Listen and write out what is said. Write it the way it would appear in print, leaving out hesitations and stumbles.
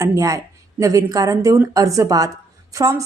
अन्याय. नवीन कारण देऊन अर्ज बाद. फॉर्म.